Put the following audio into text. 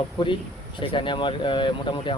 করি, সেখানে আমার মোটামুটি।